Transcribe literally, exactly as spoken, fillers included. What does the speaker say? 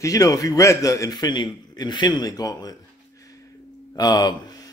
Because, you know, if you read the Infinity, Infinity Gauntlet, um,